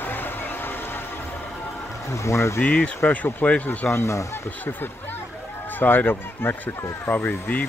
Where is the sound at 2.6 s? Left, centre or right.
Left.